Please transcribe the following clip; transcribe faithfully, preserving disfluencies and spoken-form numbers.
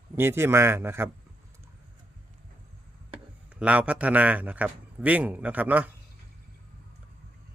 มีที่มานะครับ ลาวพัฒนานะครับ วิ่งนะครับเนาะ